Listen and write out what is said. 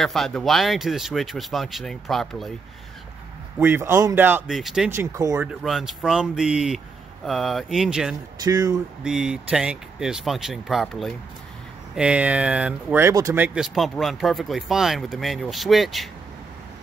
Verified the wiring to the switch was functioning properly. We've ohmed out the extension cord that runs from the engine to the tank is functioning properly. And we're able to make this pump run perfectly fine with the manual switch.